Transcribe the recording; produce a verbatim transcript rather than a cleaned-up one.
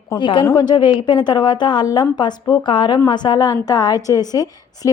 Chicken కొంచెం వేగిపోయిన తర్వాత అల్లం, పసుపు, కారం, మసాలా అంతా యాడ్ చేసి. స్లిమ్.